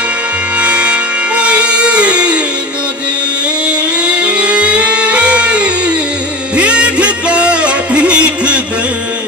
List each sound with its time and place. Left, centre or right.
0.6 s music: centre
3.6 s music: centre